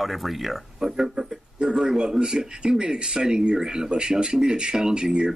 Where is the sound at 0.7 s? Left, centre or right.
Centre.